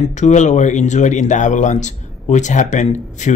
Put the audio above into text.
12 were injured in the avalanche, which happened few